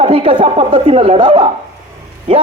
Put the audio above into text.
कशा पद्धतीनं लढावा.